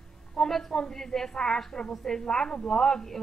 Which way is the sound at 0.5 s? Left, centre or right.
Centre.